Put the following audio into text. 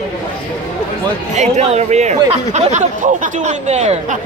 What? Hey, Dylan, over here. Wait, what's the Pope doing there?